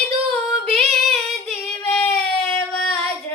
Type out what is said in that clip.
ಬಿದ್ದಿವೆ.